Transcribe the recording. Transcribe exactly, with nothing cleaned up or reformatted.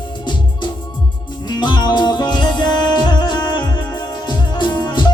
Mao બળજા.